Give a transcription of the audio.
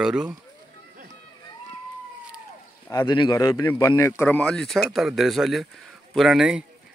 आधुनिक घरहरू पनि बन्ने क्रम अलि छ, तर धेरै अहिले पुरानै।